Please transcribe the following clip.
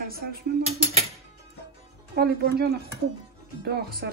سرش مندازم. حالی بانجان خوب داغ سر.